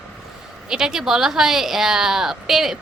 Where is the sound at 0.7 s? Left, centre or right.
Centre.